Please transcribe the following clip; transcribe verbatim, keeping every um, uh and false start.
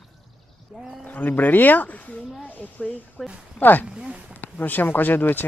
La libreria. Eh, siamo quasi a duecento.